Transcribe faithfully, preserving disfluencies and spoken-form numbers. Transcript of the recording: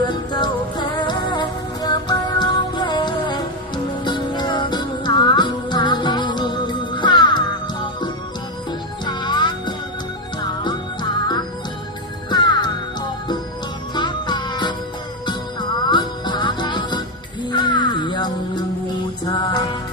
เจ้าแพ้ อย่าไปร้องแย่ หนึ่งสองสามและสี่ห้าหกเจ็ดสิบแปดหนึ่งสองสามสี่ห้าหกเจ็ดและแปดหนึ่งสองสามและสี่ พี่ยังบูชา